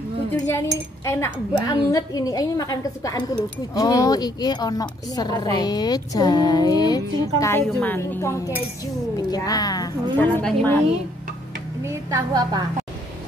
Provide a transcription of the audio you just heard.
Kucunya ini enak banget ini. Ini makan kesukaanku loh, kucu. Oh, iki ono serai, jahe, kayu manis. Singkong keju. Bikin ya. Ah, Ini tahu apa?